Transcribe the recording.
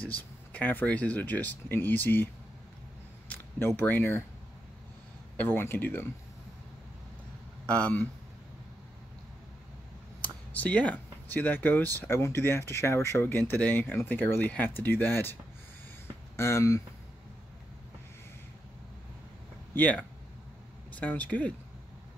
Calf raises are just an easy no-brainer. Everyone can do them. So yeah, see how that goes. I won't do the after shower show again today. I don't think I really have to do that. Yeah, sounds good.